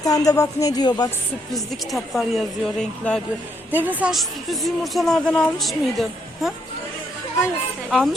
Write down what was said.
Sen de bak ne diyor, bak sürprizli kitaplar yazıyor, renkler diyor. Defne, sen şu sürpriz yumurtalardan almış mıydın? Ha? Hangisi? Almış.